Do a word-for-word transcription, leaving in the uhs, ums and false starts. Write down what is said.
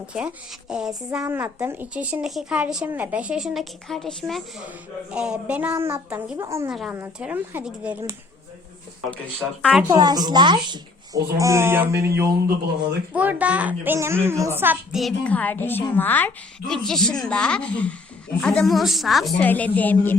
Çünkü e, size anlattım. üç yaşındaki kardeşim ve beş yaşındaki kardeşime e, beni anlattığım gibi onlara anlatıyorum. Hadi gidelim. Arkadaşlar, çok zor duruma Arkadaşlar, düştük. O zombileri yenmenin yolunu da bulamadık. Burada Dediğim gibi benim buraya kadarmış. Musab diye bir kardeşim var. üç yaşında. Adı Musab, söylediğim gibi.